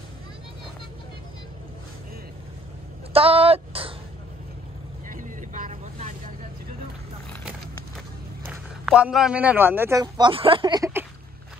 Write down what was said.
15 minute भन्दै थियो, 15 minute.